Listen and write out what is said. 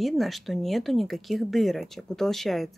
Видно, что нету никаких дырочек. Утолщается.